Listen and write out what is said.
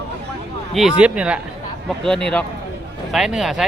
20นี่แหละบ่เกินนี่ดอก สายเนื้อสาย